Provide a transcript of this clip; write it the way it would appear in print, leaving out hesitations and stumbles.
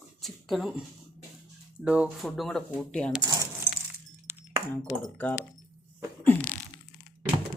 ചിക്കനും ഡോഗ് ഫുഡും കൂടെ കൂട്ടിയാണ് ഞാൻ കൊടുക്കാറ്.